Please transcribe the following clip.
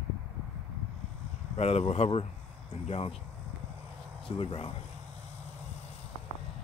Right out of a hover and down to the ground.